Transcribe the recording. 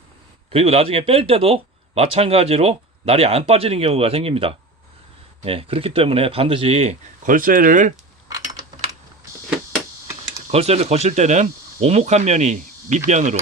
그리고 나중에 뺄 때도 마찬가지로 날이 안 빠지는 경우가 생깁니다. 예, 그렇기 때문에 반드시 걸쇠를 거실 때는 오목한 면이 밑면으로.